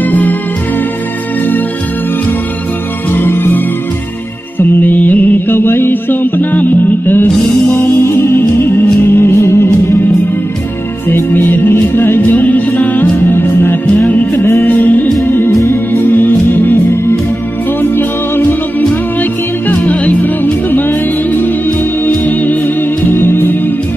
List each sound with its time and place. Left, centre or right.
0.0 s music: left
3.2 s music: left
8.0 s music: left
11.1 s music: left
17.9 s music: left
19.7 s music: left